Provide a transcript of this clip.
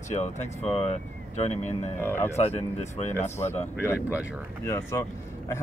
Thanks for joining me outside in this really nice weather. Really pleasure. Yeah, so I